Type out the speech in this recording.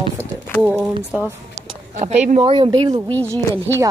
For the pool and stuff. Got Baby Mario and Baby Luigi, and he got.